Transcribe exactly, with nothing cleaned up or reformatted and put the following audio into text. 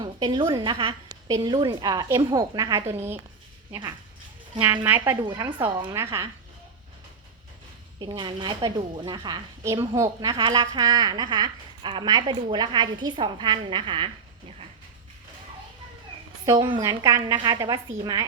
เป็นรุ่นนะคะ เป็นรุ่นเอ่อ เอ็ม หก นะคะตัวนี้เนี่ยค่ะ งานไม้ประดู่ทั้งสองนะคะ เป็นงานไม้ประดู่นะคะ เอ็ม หก นะคะ ราคานะคะไม้ประดู่ราคาอยู่ที่ สองพัน นะคะเนี่ยค่ะ ทรงเหมือนกันนะคะ แต่ว่าสีไม้